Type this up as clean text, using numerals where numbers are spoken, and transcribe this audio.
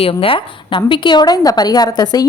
நம்பிக்கையோட இந்த பரிகாரத்தை செய்ய.